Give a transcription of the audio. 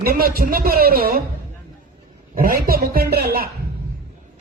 ನಿಮ್ಮ ಚುನ್ನಪ್ಪರವರು ರೈತ ಮುಖಂಡರಲ್ಲ.